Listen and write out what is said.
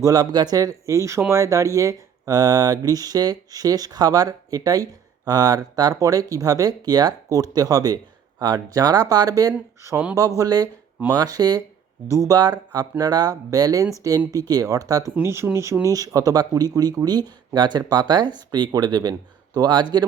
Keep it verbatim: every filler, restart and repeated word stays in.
গোলাপ গাছের এই সময় দাঁড়িয়ে গ্রীষ্মে শেষ খাবার এটাই। আর তারপরে কিভাবে কেয়ার করতে হবে, আর যারা পারবেন সম্ভব হলে মাসে দুবার আপনারা ব্যালেন্সড এনপিকে অর্থাৎ উনিশ উনিশ উনিশ অথবা কুড়ি কুড়ি কুড়ি গাছের পাতায় স্প্রে করে দেবেন। তো আজকের।